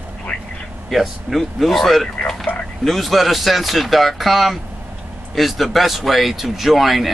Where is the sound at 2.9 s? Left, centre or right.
Centre.